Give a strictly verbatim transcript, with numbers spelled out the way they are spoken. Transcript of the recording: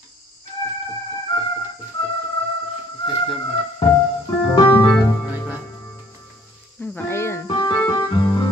Va'i.